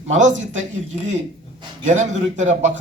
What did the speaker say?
Malazgirt'le ilgili genel müdürlüklere bakan.